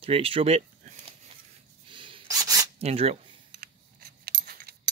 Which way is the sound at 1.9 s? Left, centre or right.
Right.